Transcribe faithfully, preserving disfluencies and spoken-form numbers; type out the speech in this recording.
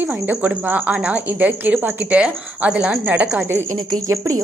வாய்ந்த குடும்பம். ஆனா இந்த கிருபா கிட்ட அதெல்லாம் நடக்காது. எனக்கு எப்படியோ.